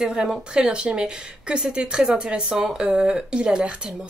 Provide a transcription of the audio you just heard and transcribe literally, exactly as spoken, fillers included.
Vraiment très bien filmé, que c'était très intéressant. Euh, il a l'air tellement